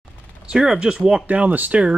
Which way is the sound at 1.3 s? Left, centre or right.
Right.